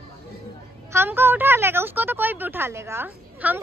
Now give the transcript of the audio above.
हमको उठा लेगा, उसको तो कोई भी उठा लेगा। हम।